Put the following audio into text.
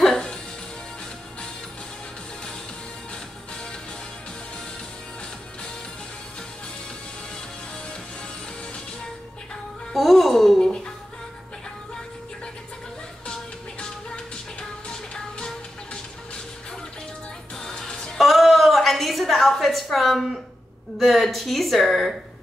Ooh. Oh, and these are the outfits from the teaser.